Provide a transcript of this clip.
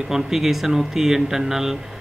Configuration होती है internal.